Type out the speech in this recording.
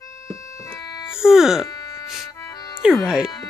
Huh. You're right.